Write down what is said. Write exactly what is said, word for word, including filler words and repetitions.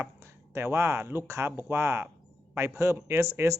แต่ว่าลูกค้าบอกว่าไปเพิ่ม S S.